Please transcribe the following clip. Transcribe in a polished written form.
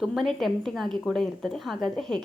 ತುಂಬಾ ಟೆಂಪ್ಟಿಂಗ್ ಆಗಿ ಕೂಡ ಇರ್ತದೆ. ಹಾಗಾದರೆ ಹೇಗೆ